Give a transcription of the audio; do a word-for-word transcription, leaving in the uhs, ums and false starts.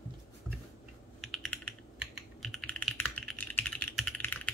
(no speech)